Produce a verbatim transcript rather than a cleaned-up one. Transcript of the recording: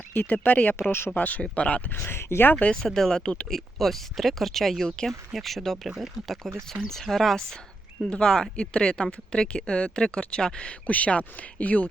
І тепер я прошу вашої поради. Я висадила тут ось три корча юки, якщо добре видно, тако від сонця. Раз, два і три, там три, три корча куща юки.